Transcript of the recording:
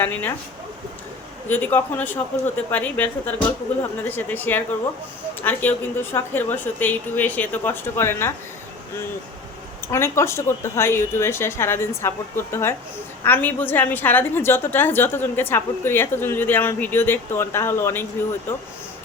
জানি না। যদি কখনো সফল হতে পারি, ব্যর্থতার গল্পগুলো আপনাদের সাথে শেয়ার করব। আর কেউ কিন্তু শখের বশতে ইউটিউবে এসে এত কষ্ট করে না, অনেক কষ্ট করতে হয় ইউটিউবে এসে সারাদিন সাপোর্ট করতে হয়। আমি বুঝে আমি সারাদিনে যতজনকে সাপোর্ট করি, এতজন যদি আমার ভিডিও দেখতো তাহলে অনেক ভিউ হতো।